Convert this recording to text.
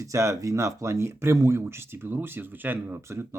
Ця війна в плані прямої участі Білорусі, звичайно, абсолютно.